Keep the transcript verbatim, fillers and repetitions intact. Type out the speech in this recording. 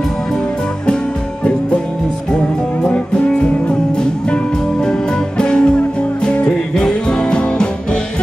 His brain is squirming like a toad. Take a long.